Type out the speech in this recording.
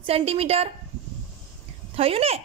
Centimetre થયું ને?